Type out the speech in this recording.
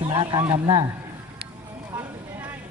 ณะการดำหน้า